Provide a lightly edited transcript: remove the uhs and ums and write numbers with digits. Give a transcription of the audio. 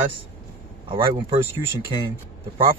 All right, when persecution came, the Prophet.